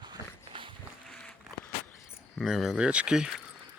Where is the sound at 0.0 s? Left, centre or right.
Right.